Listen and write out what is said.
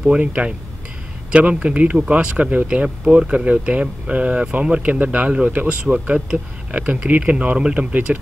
Pouring time. जब हम concrete को कास्ट कर रहे होते हैं, पोर कर रहे होते हैं, फॉर्मवर्क के अंदर डाल रहे होते हैं, उस वक्त कंक्रीट के नॉर्मल टेम्परेचर।